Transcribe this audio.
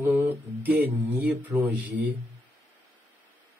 Yon dènye plonje.